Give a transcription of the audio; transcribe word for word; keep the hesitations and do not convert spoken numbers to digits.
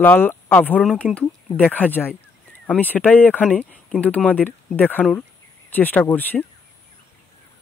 লাল আভরণও কিন্তু দেখা যায়। আমি সেটাই এখানে কিন্তু তোমাদের দেখানোর চেষ্টা করছি।